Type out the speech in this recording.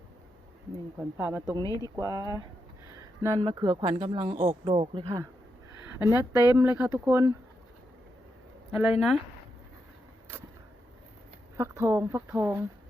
นี่ขวัญพามาตรงนี้ดีกว่า นั่นมะเขือขวัญกำลังออกดอกเลยค่ะ อันนี้เต็มเลยค่ะทุกคน อะไรนะ ฟักทอง ฟักทอง